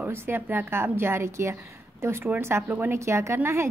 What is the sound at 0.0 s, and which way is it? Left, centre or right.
A woman's voice, right.